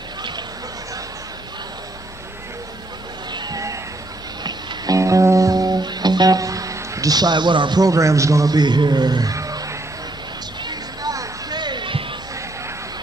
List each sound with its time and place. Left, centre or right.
3.3 s a sound: right
4.4 s music: right
4.9 s music: right
7.9 s a man's voice: right
8.5 s a man's voice: right
9.3 s music: right
10.6 s a sound: right